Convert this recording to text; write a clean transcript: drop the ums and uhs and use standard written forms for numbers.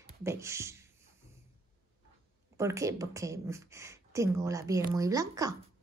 Beige. ¿Por qué? Porque tengo la piel muy blanca.